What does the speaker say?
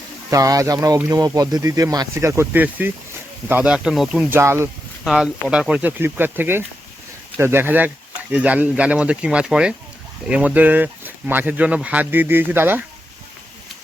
তা আজ আমরা অভিনব পদ্ধতিতে মাছ শিকার করতে এসেছি। দাদা একটা নতুন জাল অর্ডার করেছে ফ্লিপকার্ট থেকে। তা দেখা যাক এই জালের মধ্যে কী মাছ পড়ে। এর মধ্যে মাছের জন্য ভাত দিয়ে দিয়েছি দাদা।